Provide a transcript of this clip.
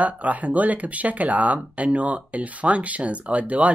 راح نقول لك بشكل عام انه ال functions أو الدوال.